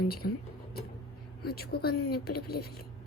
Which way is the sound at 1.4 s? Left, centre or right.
Left.